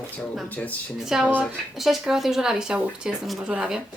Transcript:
Chciało uciec, się nie Chciało, pokazać. sześć karłatych żurawi chciało uciec, bo żurawie.